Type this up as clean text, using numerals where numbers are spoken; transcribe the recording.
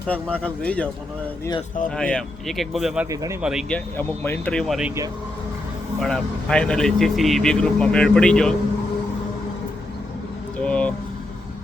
થોડાક માર્ક રહી જાવ, પણ હવે નિરાશ થવાનું. હા, એમ એક એક બબે માર્કે ઘણીમાં રહી ગયા, અમુકમાં ઇન્ટરવ્યૂમાં રહી ગયા, પણ ફાઇનલી સીસી બી ગ્રુપમાં મેળ પડી ગયો તો.